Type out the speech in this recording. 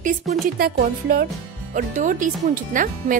Teaspoon जितना cornflour और 2 teaspoon जितना मैदा।